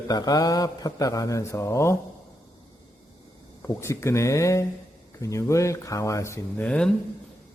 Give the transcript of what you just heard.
다가 폈다가 하면서 복직근의 근육을 강화할 수 있는.